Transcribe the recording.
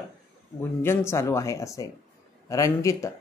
गुंजन चालू आहे असे. रणजित.